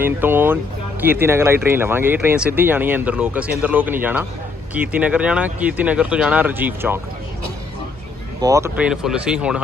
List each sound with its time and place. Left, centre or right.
0.0 s speech: centre
8.4 s speech: centre